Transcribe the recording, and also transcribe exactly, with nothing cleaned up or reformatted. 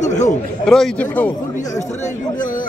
ذبحوه. راه يذبحوه. يقول لي عشرين يقول لي.